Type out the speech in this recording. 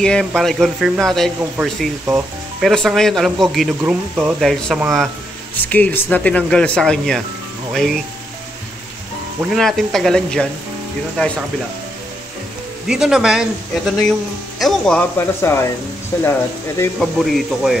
Para i-confirm natin kung for sale to. Pero sa ngayon, alam ko ginugroom to dahil sa mga scales na tinanggal sa kanya. Okay? Huwag na natin tagalan dyan. Dito na tayo sa kabila. Dito naman, ito na yung, ewan ko ha, para sa akin, sa lahat, ito yung paborito ko eh.